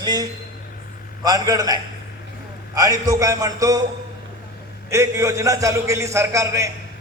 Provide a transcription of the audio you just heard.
भानगड नाही. आणि तो काय म्हणतो, एक योजना चालू केली सरकारने.